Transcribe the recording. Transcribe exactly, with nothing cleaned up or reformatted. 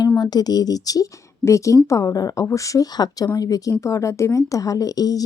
এর মধ্যে দিয়ে দিচ্ছি বেকিং পাউডার। অবশ্যই হাফ চামচ বেকিং পাউডার দেবেন, তাহলে এই।